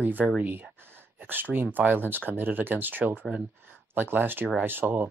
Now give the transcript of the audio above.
Very extreme violence committed against children. Like last year, I saw